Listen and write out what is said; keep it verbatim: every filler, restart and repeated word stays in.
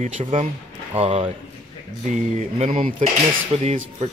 Each of them. Uh, the minimum thickness for these